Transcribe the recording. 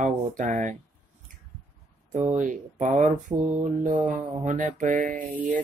होता है। तो पावरफुल होने पे ये।